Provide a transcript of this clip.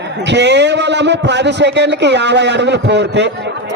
కేవలము 10 సెకండ్లకి 50 అడుగులు పూర్తి.